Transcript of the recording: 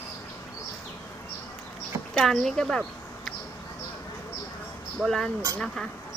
จานนี้ก็แบบ โบราณนะคะ